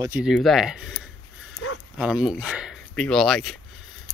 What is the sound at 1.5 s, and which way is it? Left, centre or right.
Dog, left.